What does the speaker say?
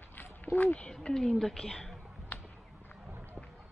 Ui, caindo aqui.